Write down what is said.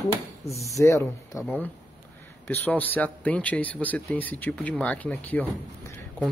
Zero, tá bom? Pessoal, se atente aí se você tem esse tipo de máquina aqui, ó. Com